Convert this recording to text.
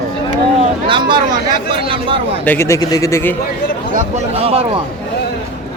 Number one, একবারে number one. দেখি দেখি দেখি দেখি। একবারে নাম্বার ওয়ান।